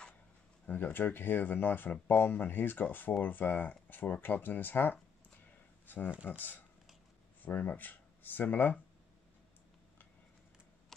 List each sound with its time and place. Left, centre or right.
0.7 s speech: left
10.9 s tick-tock: centre